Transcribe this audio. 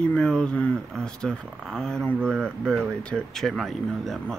Emails and stuff. I don't really barely check my emails that much.